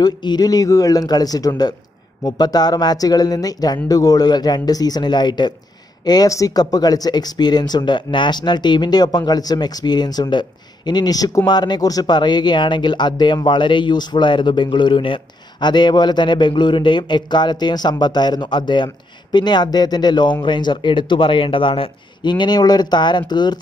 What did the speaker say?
ഇരു ലീഗുകളിലും കളിച്ചിട്ടുണ്ട്. 36 മാച്ചുകളിൽ നിന്ന് 2 ഗോളുകൾ 2 സീസണിലായിട്ട്. AFC cup കളിച്ച എക്സ്പീരിയൻസ് ഉണ്ട്. നാഷണൽ ടീമിന്റെ ഒപ്പം കളിച്ചും എക്സ്പീരിയൻസ് ഉണ്ട്. ഇനി നിഷു കുമാറിനെ കുറിച്ച് പറയുകയാണെങ്കിൽ അദ്ദേഹം വളരെ യൂസ്ഫുൾ ആയിരുന്നു ബംഗളൂരുവിന്. അതേപോലെ തന്നെ ബംഗളൂരുവിന്റെയും എക്കാലത്തെയും സമ്പത്തായിരുന്നു അദ്ദേഹം. പിന്നെ അദ്ദേഹത്തിന്റെ ലോങ് റേഞ്ചർ എടുത്തു പറയേണ്ടതാണ്. ഇങ്ങനെയുള്ളൊരു താരം.